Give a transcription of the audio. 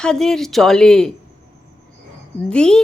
তাহাদের চলে। দিন।